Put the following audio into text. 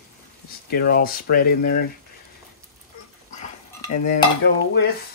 Just get her all spread in there. And then we go with